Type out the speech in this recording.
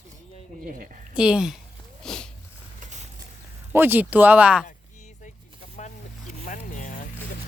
จี โอ้ยจีตัวว่ะ กี้ใส่กินกับมันกินมันเนี่ยที่กับ